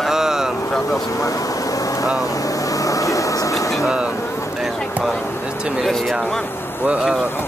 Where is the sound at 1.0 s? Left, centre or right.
Left.